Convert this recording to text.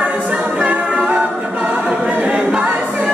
Somewhere.